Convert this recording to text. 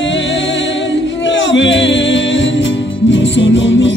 Robé, no solo nos